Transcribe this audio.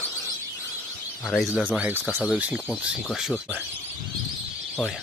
Paraíso das Marrecas, Caçadores 5.5 achou. Olha.